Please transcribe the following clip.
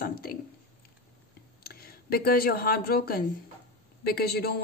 Something. Because you're heartbroken, because you don't